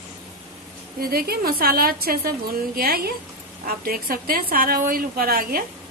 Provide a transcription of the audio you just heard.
ये देखिए मसाला अच्छे से भुन गया, ये आप देख सकते हैं सारा ऑयल ऊपर आ गया।